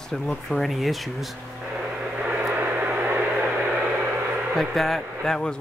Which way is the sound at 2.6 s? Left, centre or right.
Right.